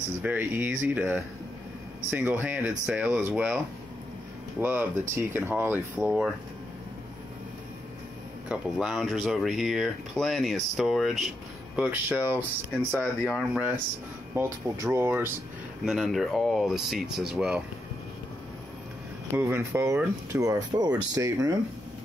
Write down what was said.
This is very easy to single-handed sail as well. Love the teak and holly floor. A couple loungers over here, plenty of storage, bookshelves inside the armrests, multiple drawers, and then under all the seats as well. Moving forward to our forward stateroom.